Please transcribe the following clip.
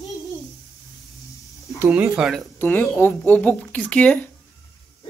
तुम ही फाड़े, तुम ही। वो बुक किसकी है?